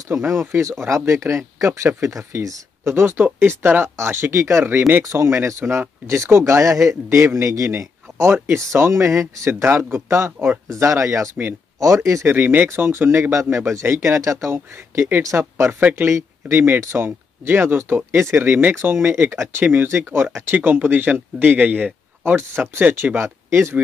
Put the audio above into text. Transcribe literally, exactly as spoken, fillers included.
दोस्तों, मैं हूं हफीज़ और आप देख रहे हैं गपशप विद हफीज़। तो दोस्तों, इस तरह आशिकी का रीमेक सॉन्ग मैंने सुना जिसको गाया है देव नेगी ने और इस सॉन्ग में है सिद्धार्थ गुप्ता और ज़ारा यास्मीन। और इस रीमेक सॉन्ग सुनने के बाद मैं बस यही कहना चाहता हूँ कि it's a perfectly remade song. जी हाँ दोस्तों, इस रीमेक सॉन्ग में एक अच्छी म्यूज़िक और अच्छी कॉम्पोजिशन दी गई है। और सबसे अच्छी बात, इस।